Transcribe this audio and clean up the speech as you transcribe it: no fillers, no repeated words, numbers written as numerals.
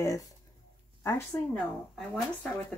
Actually, no, I want to start with the